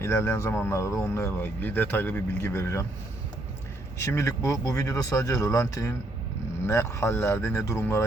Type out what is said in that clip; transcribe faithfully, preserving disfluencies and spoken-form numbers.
İlerleyen zamanlarda da onlarla ilgili detaylı bir bilgi vereceğim. Şimdilik bu, bu videoda sadece rölantinin ne hallerde, ne durumlara